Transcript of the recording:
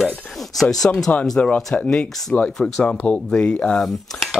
So sometimes there are techniques like, for example, the